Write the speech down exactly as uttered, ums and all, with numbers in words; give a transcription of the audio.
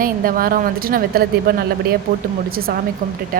இந்த வாரம் வந்துட்டு நான் வெத்தலை தீபம் நல்லபடியாக போட்டு முடித்து சாமி கும்பிட்டுட்டேன்.